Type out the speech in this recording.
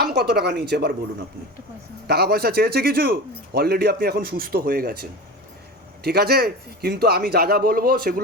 কত টাকা নিয়েছে এবার বলুন আপনি? টাকা পয়সা চেয়েছে কিছু? অলরেডি আপনি এখন সুস্থ হয়ে গেছেন, ঠিক আছে? কিন্তু আমি যা যা বলবো সেগুলো।